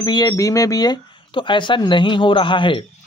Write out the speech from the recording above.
भी है, बी में भी है, तो ऐसा नहीं हो रहा है।